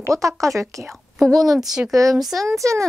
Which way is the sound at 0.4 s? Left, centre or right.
Right.